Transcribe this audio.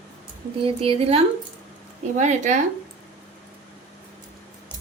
দিয়ে দিয়ে দিলাম। এবার এটা।